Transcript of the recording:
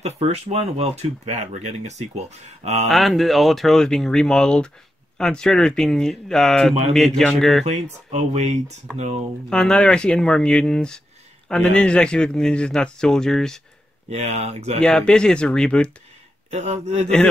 The first one? Well, too bad. We're getting a sequel. And all the Turtles being remodeled. And Shredder is being made younger. Complaints? Oh, wait, no. And now they're actually in more mutants. And the ninjas actually look ninjas, not soldiers. Yeah, exactly. Yeah, basically it's a reboot. In